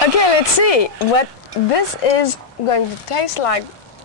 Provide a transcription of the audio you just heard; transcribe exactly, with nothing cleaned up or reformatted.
Okay, let's see what this is going to taste like.